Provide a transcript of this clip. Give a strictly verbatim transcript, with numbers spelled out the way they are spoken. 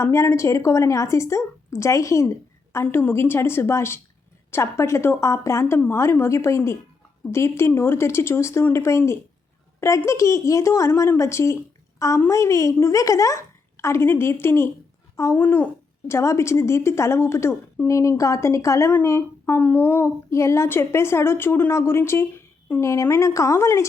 గమ్యాలను చేరుకోవాలని ఆశిస్తూ జై హింద్ అంటూ ముగించాడు సుభాష్. చప్పట్లతో ఆ ప్రాంతం మారు మోగిపోయింది. దీప్తి నోరు తెరిచి చూస్తూ ఉండిపోయింది. ప్రజ్ఞకి ఏదో అనుమానం వచ్చి, ఆ అమ్మాయివి నువ్వే కదా అడిగింది దీప్తిని. అవును జవాబిచ్చింది దీప్తి తల ఊపుతూ. నేను ఇంకా అతన్ని కలవనే. అమ్మో ఎలా చెప్పేశాడో చూడు నా గురించి. నేనేమైనా కావాలని.